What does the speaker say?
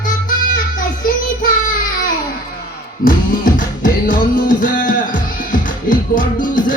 કાકા, કશું નહીં થાય. એ નોનું છે, એ ગોડું છે.